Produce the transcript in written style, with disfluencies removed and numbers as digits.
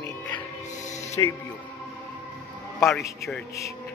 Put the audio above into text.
Savio Parish Church.